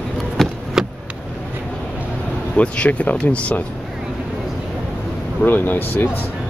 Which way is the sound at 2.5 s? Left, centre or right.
Left.